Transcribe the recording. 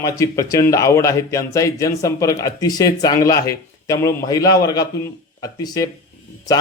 कामाची प्रचंड आवड आहे, त्यांचाही जनसंपर्क अतिशय चांगला आहे. त्यामुळे महिला वर्गातून अतिशय.